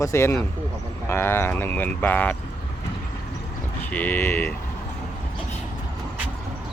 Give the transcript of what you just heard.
เปอร์เซ็นต์ คู่ของมันไป 10,000 บาท โอเค